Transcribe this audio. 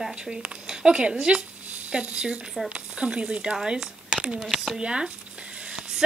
Battery. Okay, let's just get this through before it completely dies. Anyway, so yeah.